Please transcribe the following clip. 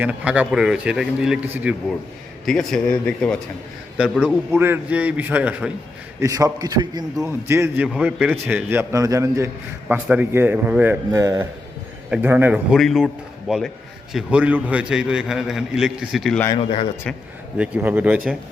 এখানে ফাঁকা পড়ে রয়েছে, এটা কিন্তু ইলেকট্রিসিটির বোর্ড, ঠিক আছে, দেখতে পাচ্ছেন। তারপরে উপরের যে বিষয় আসয়, এই সব কিছুই কিন্তু যে যেভাবে পেরেছে, যে আপনারা জানেন যে 5 তারিখে এভাবে এক ধরনের হরিলুট বলে, সেই হরিলুট হয়েছে। এই তো এখানে দেখেন ইলেকট্রিসিটির লাইনও দেখা যাচ্ছে যে কীভাবে রয়েছে।